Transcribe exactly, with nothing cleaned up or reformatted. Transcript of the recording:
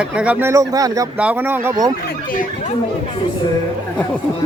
นะครับในโรงท่านครับดาวคะนองครับผม แจก